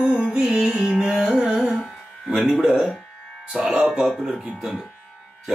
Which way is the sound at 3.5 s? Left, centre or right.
Centre.